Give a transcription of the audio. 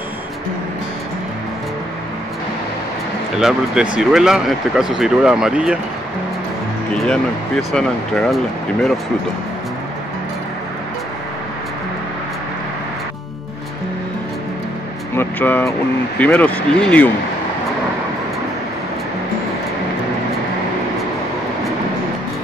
El árbol de ciruela, en este caso ciruela amarilla, que ya no empiezan a entregar los primeros frutos. Primeros lilium.